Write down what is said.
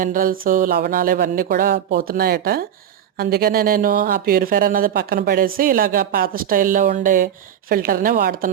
Minerals, లవణాలు ఇవన్నీ కూడా పోతున్నాయట. అందుకనే నేను ఆ ప్యూరిఫైయర్ అన్నది పక్కన పడేసి ఇలాగ పాత స్టైల్లో ఉండే ఫిల్టర్నే వాడుతున్నాను.